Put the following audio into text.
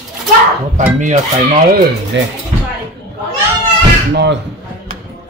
Tais me tais no nè. No.